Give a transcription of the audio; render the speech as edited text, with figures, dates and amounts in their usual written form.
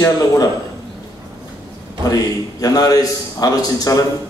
విషయాల్లో కూడా మరి ఎన్ఆర్ఐస్ ఆలోచించాలని.